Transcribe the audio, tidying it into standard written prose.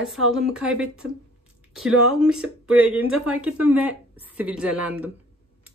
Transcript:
Sağlığımı kaybettim. Kilo almışım. Buraya gelince fark ettim ve sivilcelendim.